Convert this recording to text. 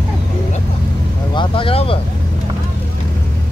Agora tá gravando.